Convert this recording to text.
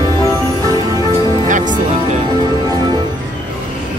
Excellent hit.